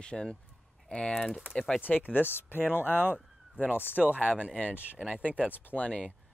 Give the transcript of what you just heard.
And if I take this panel out, then I'll still have an inch, and I think that's plenty.